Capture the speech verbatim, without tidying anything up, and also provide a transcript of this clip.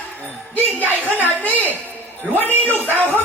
ยิ่งใหญ่ขนาดนี้วันนี้ลูกสาวเขา